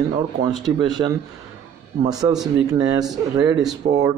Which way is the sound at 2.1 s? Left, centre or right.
Centre.